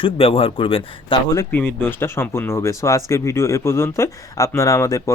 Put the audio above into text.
ব্যবহার করবেন, তাহলে কৃমির ডোজটা সম্পূর্ণ হবে। সো আজকের ভিডিও এ পর্যন্তই। আপনারা আমাদের।